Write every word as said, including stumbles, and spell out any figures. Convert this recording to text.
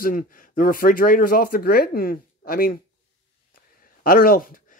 And the refrigerator's off the grid. And I mean, I don't know.